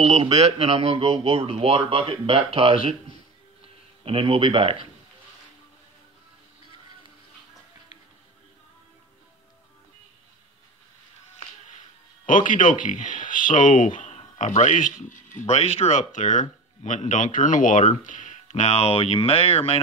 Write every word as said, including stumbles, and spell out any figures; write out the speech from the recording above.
A little bit, and then I'm gonna go over to the water bucket and baptize it, and then we'll be back. Okie dokie. So I braised, braised her up there, went and dunked her in the water. Now you may or may